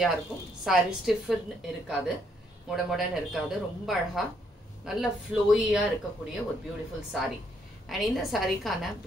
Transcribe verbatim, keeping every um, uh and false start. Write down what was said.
இருக்கும். சாரி ஸ்டிஃப்னு இருக்காது, முட முடன்னு இருக்காது. ரொம்ப அழகாக நல்ல ஃப்ளோயியாக இருக்கக்கூடிய ஒரு beautiful sorry. And இந்த சாரிக்கான